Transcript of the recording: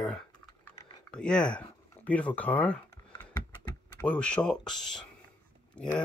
But yeah, beautiful car. Oil shocks. Yeah.